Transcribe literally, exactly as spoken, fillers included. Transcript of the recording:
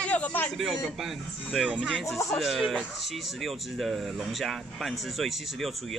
六个半。六个半只。对，我们今天只吃了七十六只的龙虾半只，所以七十六除以。